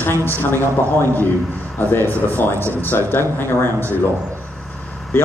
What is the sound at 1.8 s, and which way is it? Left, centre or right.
Speech, left.